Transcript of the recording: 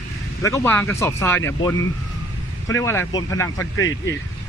แล้วก็วางกระสอบทรายเนี่ยบน เขาเรียกว่าอะไรบนผนังคอนกรีตอีก